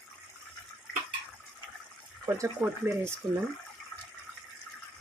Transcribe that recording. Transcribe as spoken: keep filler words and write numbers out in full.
కొంచెం కొత్తిమీర వేసుకుందాం.